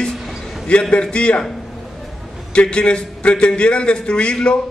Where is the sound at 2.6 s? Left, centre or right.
Centre.